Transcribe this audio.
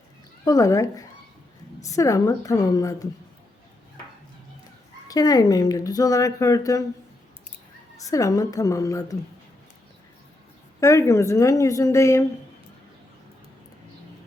Olarak sıramı tamamladım. Kenar ilmeğimi de düz olarak ördüm. Sıramı tamamladım. Örgümüzün ön yüzündeyim.